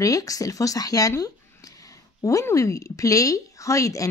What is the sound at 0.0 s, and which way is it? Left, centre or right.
A woman's voice, left.